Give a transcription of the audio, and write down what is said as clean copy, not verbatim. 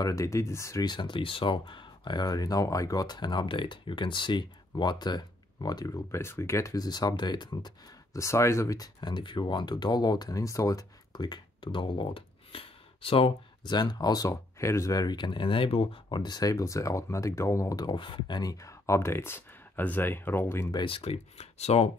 Already did this recently, so I already know I got an update. You can see what you will basically get with this update and the size of it, and if you want to download and install it, click to download. So then also here is where we can enable or disable the automatic download of any updates as they roll in basically. So